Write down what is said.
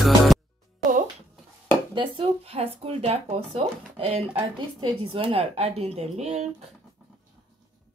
So the soup has cooled up also, and at this stage is when I'll add in the milk.